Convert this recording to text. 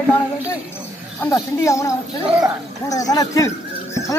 காண வேண்டும். அந்த சிண்டியாமன அமைச்சர் தனத்தில்.